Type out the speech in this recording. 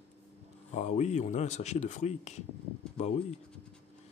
Ah oui, on a un sachet de fric. Bah oui.